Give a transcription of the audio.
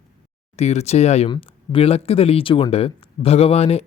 തീർച്ചയായും വിളക്ക് തെളിയിച്ചുകൊണ്ട് ഭഗവാന്.